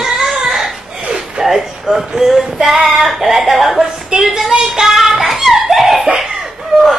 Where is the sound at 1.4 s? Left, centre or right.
Centre.